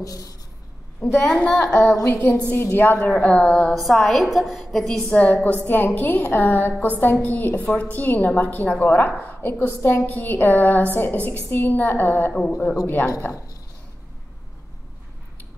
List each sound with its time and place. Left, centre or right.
0.0 s speech: left
1.2 s a woman's voice: centre
1.6 s a woman's voice: left
3.7 s a woman's voice: centre
5.1 s a woman's voice: left
12.4 s a woman's voice: centre
13.2 s a woman's voice: left